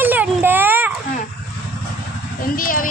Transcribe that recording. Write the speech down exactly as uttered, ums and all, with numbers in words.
ഉണ്ട്. എന്ത്?